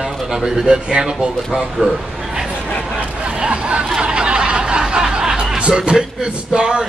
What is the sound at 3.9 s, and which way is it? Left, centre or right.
Snicker, right.